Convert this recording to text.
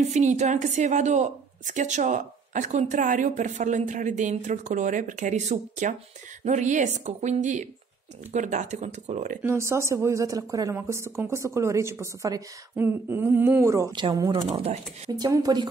Infinito, e anche se vado, schiaccio al contrario per farlo entrare dentro il colore, perché risucchia, non riesco, quindi guardate quanto colore. Non so se voi usate l'acquerello, ma con questo colore ci posso fare un muro. Cioè un muro no, dai. Mettiamo un po' di